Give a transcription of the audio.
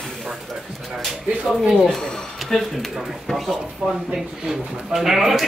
Who's got fidget spinner? I've got a fun thing to do with my phone.